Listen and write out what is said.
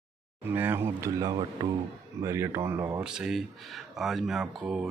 मैं हूं अब्दुल्ला वट्टू, बहरिया टाउन लाहौर से। आज मैं आपको